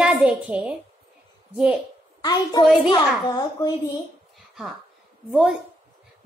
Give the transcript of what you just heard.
देखे ये कोई भी हाँ वो।